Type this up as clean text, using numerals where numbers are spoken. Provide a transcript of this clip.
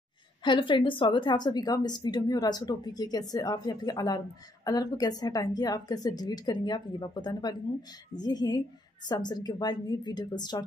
Hello friend, स्वागत है आप सभी का इस वीडियो में। और आज का टॉपिक है कैसे आप यहाँ पे अलार्म को कैसे हटाएंगे, आप कैसे डिलीट करेंगे, आप ये बात बताने वाली हूँ। ये है सैमसंग के मोबाइल में। वीडियो को स्टार्ट।